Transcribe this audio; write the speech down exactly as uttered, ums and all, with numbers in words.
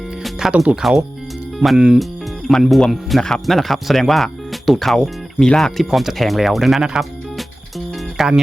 ถ้าตรงตูดเขา มันมันบวมนะครับนั่นแหละครับ แสดงว่าตูดเขามีรากที่พร้อมจะแทงแล้ว ดังนั้นนะครับ การ